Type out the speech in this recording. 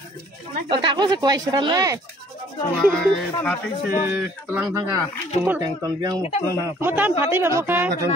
O kako se kuai suramnai. Kuai phatwi se tlang thangkha. Tengton biyang tlang thangkha. Mo tam phatwi ba mo kha?